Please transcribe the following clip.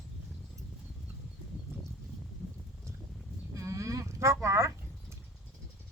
แซ่บหลาย.